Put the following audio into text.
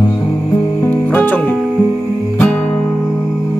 Keroncong gitu.